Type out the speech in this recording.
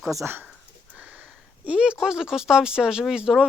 Коза. І козлик остався живий, здоровий.